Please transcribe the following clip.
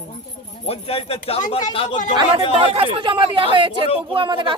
পঞ্চায়েতে চারবার কাগজ জমা আমাদের দরখাস্ত জমা দেওয়া হয়েছে, তবু আমাদের।